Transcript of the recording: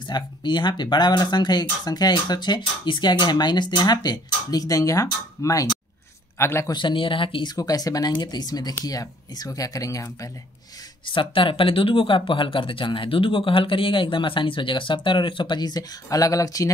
यहाँ पे बड़ा वाला संख्या 106, इसके आगे है माइनस, तो यहाँ पे लिख देंगे हम माइनस। अगला क्वेश्चन ये रहा कि इसको कैसे बनाएंगे, तो इसमें देखिए आप इसको क्या करेंगे हम पहले 70, पहले दो दो को आपको हल करते चलना है, दो दो को हल करिएगा एकदम आसानी से हो जाएगा। 70 और 125 से अलग अलग चिन्ह।